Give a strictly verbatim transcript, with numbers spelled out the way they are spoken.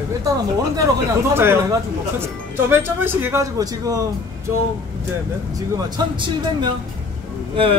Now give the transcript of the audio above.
일단은 뭐 오는 대로 그냥 구독자예요. 해가지고 좀에 조금씩 해가지고 지금 좀 이제 지금 한 천칠백 명. 예.